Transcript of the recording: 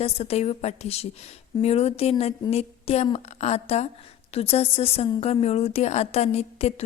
सदैव पाठीशी. मिळू दे नित्य आता तुझाच संग, मिळू दे आता नित्य.